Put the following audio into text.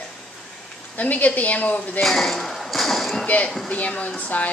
Let me get the ammo over there and you can get the ammo inside.